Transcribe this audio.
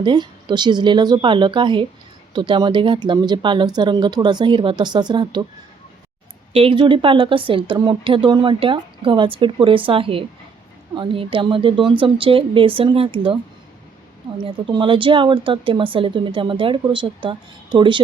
तो शिजलेला जो पालक आहे तो त्यामध्ये घातला, म्हणजे पालकचा रंग थोडासा हिरवा तसाच राहतो. एक जोडी पालक असेल तर मोठ्या 2 वाट्या गव्हाचं पीठ पुरेसं आहे. आणि त्यामध्ये 2 चमचे बेसन घातलं आणि आता तुम्हाला जे आवडतात ते मसाले तुम्ही त्यामध्ये ॲड करू शकता. थोडीशी.